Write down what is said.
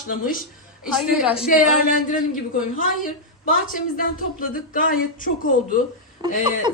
Başlamış. İşte Hayır aşkım, değerlendirelim gibi koyuyor. Hayır, bahçemizden topladık. Gayet çok oldu.